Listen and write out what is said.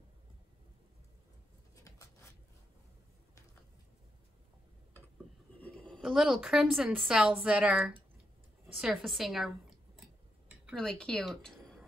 The little crimson cells that are surfacing are really cute.